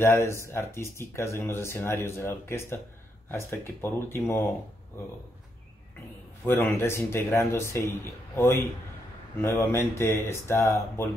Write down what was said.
Artísticas en los escenarios de la orquesta, hasta que por último fueron desintegrándose y hoy nuevamente está volviendo.